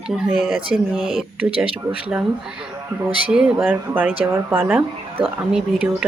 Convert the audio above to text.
হয়ে গেছে, নিয়ে একটু জাস্ট বসলাম, বসে এবার বাড়ি যাওয়ার পালা। তো আমি ভিডিওটা।